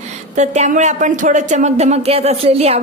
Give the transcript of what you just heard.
तर त्यामुळे आपण थोडं चमक धमक यात असलेली.